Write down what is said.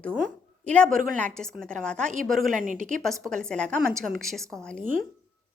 ఇలా బొరుగులను యాడ్ చేసుకున్న తర్వాత ఈ బొరుగులన్నింటికి పసుపు కలిసేలాగా మంచిగా మిక్స్ చేసుకోవాలి.